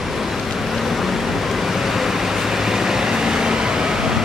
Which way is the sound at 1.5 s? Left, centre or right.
Centre.